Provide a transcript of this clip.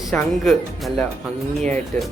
ശംഖ് നല്ല ഭംഗിയായിട്ട്.